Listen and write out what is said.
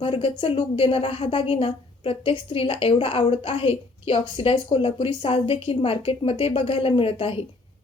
भरगच्च लुक देणारा हा दागिना प्रत्येक स्त्रीला एवढा आवडत आहे की ऑक्सिडाइज कोल्हापुरी साज देखील मार्केटमध्ये बघायला मिळत आहे.